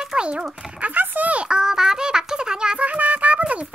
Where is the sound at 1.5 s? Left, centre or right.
Centre.